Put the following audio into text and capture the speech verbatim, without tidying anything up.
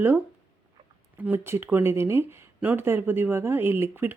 ಮುಚ್ಚಿಟ್ಕೊಂಡಿದ್ದೀನಿ. ನೋಡ್ತಾ ಇರ್ಬೋದು, ಇವಾಗ ಈ ಲಿಕ್ವಿಡ್.